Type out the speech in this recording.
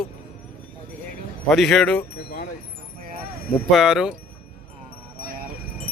17 36.